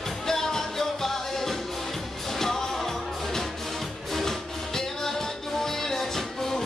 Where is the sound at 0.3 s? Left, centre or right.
Centre.